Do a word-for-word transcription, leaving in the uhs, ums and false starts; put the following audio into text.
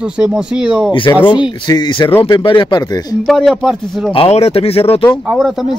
Hemos ido Y se, así. Rom- sí, y se rompe en varias partes. En varias partes se rompe. ¿Ahora también se ha roto? Ahora también.